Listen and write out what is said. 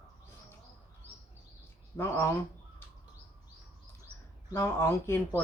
น้องอ๋อง น้องอ๋องกินป่น